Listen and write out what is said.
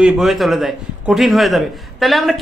বয়ে চলে যায়, কঠিন হয়ে যাবে। তাহলে আমরা